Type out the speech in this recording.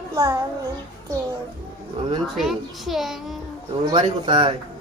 ময়মনসিংহ। তোমার বাড়ি কোথায়?